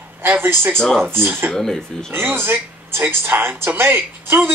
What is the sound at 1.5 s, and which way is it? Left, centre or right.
Speech, centre.